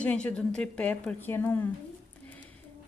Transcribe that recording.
Gente, de um tripé, porque não.